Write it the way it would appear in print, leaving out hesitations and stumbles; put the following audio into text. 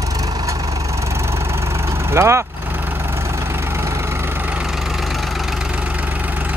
लगा।